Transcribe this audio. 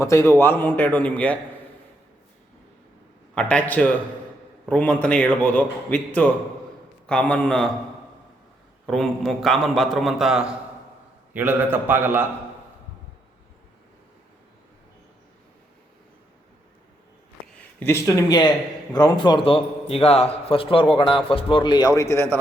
ಮತ್ತು ಇದು ವಾಲ್ ಮೌಂಟೆಡು, ನಿಮಗೆ ಅಟ್ಯಾಚ್ ರೂಮ್ ಅಂತಲೇ ಹೇಳ್ಬೋದು. With common room, common bathroom ಅಂತ ಹೇಳಿದ್ರೆ ತಪ್ಪಾಗಲ್ಲ. ಇದಿಷ್ಟು ನಿಮಗೆ ಗ್ರೌಂಡ್ ಫ್ಲೋರ್ದು. ಈಗ ಫಸ್ಟ್ ಫ್ಲೋರ್ಗೆ ಹೋಗೋಣ. ಫಸ್ಟ್ ಫ್ಲೋರ್ಲಿ ಯಾವ ರೀತಿ ಇದೆ ಅಂತ.